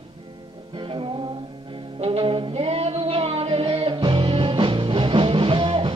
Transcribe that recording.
But I never want it again.